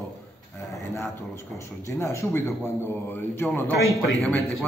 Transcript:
È nato lo scorso gennaio, subito quando il giorno dopo, praticamente.